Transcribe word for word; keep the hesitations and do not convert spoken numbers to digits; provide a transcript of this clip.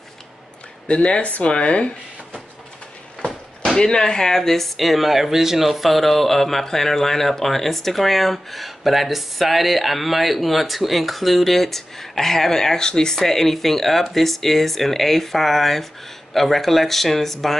The next one, did not have this in my original photo of my planner lineup on Instagram, but I decided I might want to include it. I haven't actually set anything up. This is an A five, a Recollections binder.